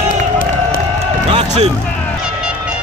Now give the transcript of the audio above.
Action.